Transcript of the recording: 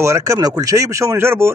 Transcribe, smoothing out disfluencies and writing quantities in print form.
وركبنا كل شيء باش نجربوا.